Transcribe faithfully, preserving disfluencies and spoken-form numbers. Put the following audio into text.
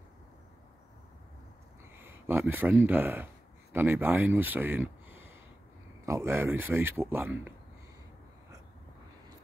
Like my friend uh, Danny Bine was saying out there in Facebook land.